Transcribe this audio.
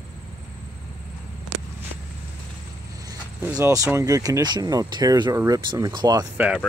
It is also in good condition, no tears or rips in the cloth fabric.